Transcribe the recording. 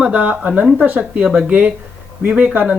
ಅನಂತ ಶಕ್ತಿಯ ಬಗ್ಗೆ ವಿವೇಕಾನಂದ.